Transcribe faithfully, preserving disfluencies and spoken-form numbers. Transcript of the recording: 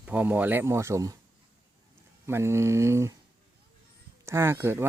พอเหมาะและเหมาะสม มัน ถ้าเกิดว่า